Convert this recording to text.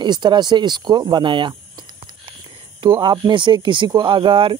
इस तरह से इसको बनाया। तो आप में से किसी को अगर।